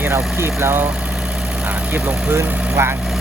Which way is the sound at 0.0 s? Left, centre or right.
Right.